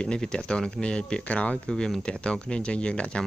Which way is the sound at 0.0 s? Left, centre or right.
Centre.